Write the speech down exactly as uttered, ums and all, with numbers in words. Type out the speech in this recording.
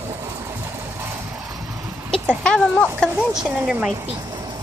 It's a Havamalt convention under my feet.